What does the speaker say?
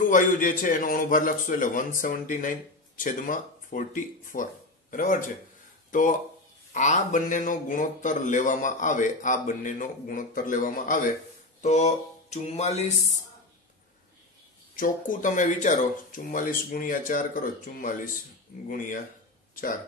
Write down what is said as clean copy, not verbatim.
વાયુ જે છે એનો અણુભાર લખશું એટલે 179 છેદમાં 44, બરાબર છે? તો આ બંનેનો ગુણોત્તર લેવામાં આવે, આ બંનેનો ગુણોત્તર લેવામાં આવે તો 44 ચોખ્ખું તમે વિચારો, 44 ગુણ્યા 4 કરો, 44 ગુણ્યા 4.